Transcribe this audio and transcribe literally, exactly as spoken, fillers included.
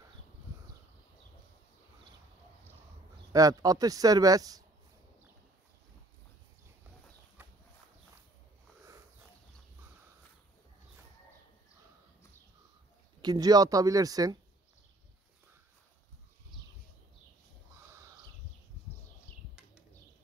Evet, atış serbest. İkinciyi atabilirsin.